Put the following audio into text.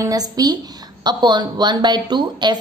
Minus P upon 1 by 2 F.